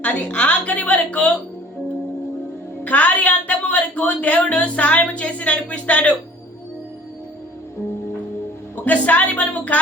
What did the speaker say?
అది ఆఖరి వరకు, కార్యాంతము వరకు దేవుడు సహాయం చేసి నడిపిస్తాడు. ఒకసారి మనము.